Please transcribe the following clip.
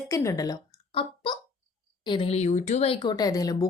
Second ഉണ്ടല്ലോ, അപ്പോൾ ഏതെങ്കിലും യൂട്യൂബ് ആയിക്കോട്ടെ, ഏതെങ്കിലും.